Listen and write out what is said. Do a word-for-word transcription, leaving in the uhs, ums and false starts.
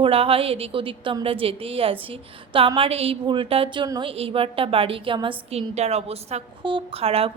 ঘোরা হয়, এদিক ওদিক তো আমরা যেতেই আছি। তো আমার এই ভুলটার জন্যই এইবারটা বাড়ি গিয়ে আমার স্কিনটার অবস্থা খুব খারাপ।